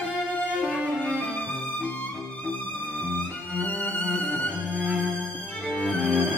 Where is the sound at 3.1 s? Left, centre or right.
Left.